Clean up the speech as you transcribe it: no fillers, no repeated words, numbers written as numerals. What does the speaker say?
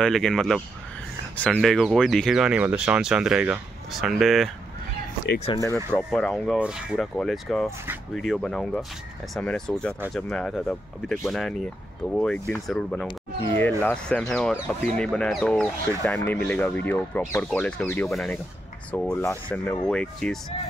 है, लेकिन मतलब संडे को कोई दिखेगा नहीं, मतलब शांत शांत रहेगा। एक संडे में प्रॉपर आऊँगा और पूरा कॉलेज का वीडियो बनाऊँगा, ऐसा मैंने सोचा था जब मैं आया था तब, अभी तक बनाया नहीं है, तो वो एक दिन ज़रूर बनाऊँगा क्योंकि ये लास्ट सेम है और अभी नहीं बनाया तो फिर टाइम नहीं मिलेगा video, proper college का वीडियो बनाने का। So last same में वो एक चीज़।